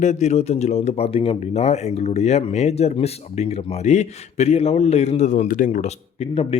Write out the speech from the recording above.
2025 வந்து பார்த்தீங்க அப்படின்னா எங்களுடைய மேஜர் மிஸ் அப்படிங்கிற மாதிரி பெரிய லெவலில் இருந்தது வந்துட்டு எங்களோட ஸ்பின்.